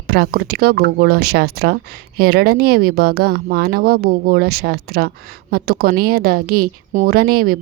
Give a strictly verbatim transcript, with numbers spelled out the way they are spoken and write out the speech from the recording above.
ಪ್ರಾಕೃತಿಕ ಭೂಗೋಳಶಾಸ್ತ್ರ, ಎರಡನೆಯ ವಿಭಾಗ ಮಾನವ ಭೂಗೋಳಶಾಸ್ತ್ರ ಮತ್ತು ಕೊನೆಯದಾಗಿ ಮೂರನೆಯ ವಿಭಾಗ.